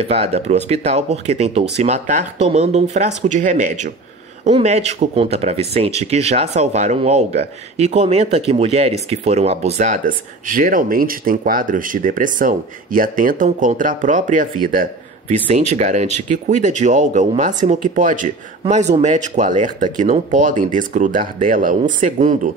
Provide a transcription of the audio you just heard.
Levada para o hospital porque tentou se matar tomando um frasco de remédio. Um médico conta para Vicente que já salvaram Olga e comenta que mulheres que foram abusadas geralmente têm quadros de depressão e atentam contra a própria vida. Vicente garante que cuida de Olga o máximo que pode, mas o médico alerta que não podem desgrudar dela um segundo.